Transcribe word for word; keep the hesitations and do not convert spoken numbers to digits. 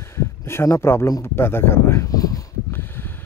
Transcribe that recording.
निशाना प्रॉब्लम पैदा कर रहा है।